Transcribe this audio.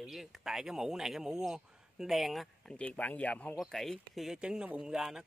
Tại cái mũ này, cái mũ nó đen á, anh chị bạn dòm không có kỹ, khi cái trứng nó bung ra nó.